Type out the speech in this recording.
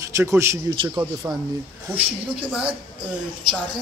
چه کشتیگیر چه کادر فنی. کشتیگیر رو که بعد تو چرخه.